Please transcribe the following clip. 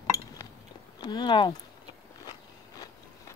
Ngon.